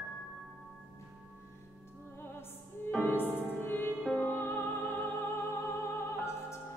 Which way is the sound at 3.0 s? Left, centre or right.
Left.